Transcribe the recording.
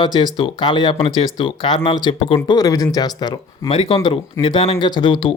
చేస్తూ, కాలయాపన చేస్తూ, కారణాలు చెప్పుకుంటూ రివిజన్ చేస్తారు. మరికొందరు నిదానంగా చదువుతూ.